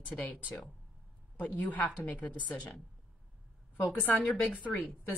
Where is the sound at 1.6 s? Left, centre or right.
Left.